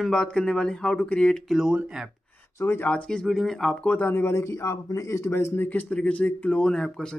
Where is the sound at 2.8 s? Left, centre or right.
Centre.